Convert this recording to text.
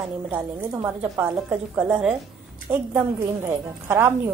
पानी में डालेंगे तो हमारा जो पालक का जो कलर है एकदम ग्रीन रहेगा, ख़राब नहीं होगा।